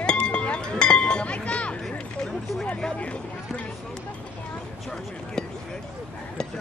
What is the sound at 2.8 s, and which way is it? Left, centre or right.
Speech, left.